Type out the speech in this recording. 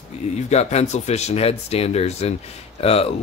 You've got pencilfish and headstanders and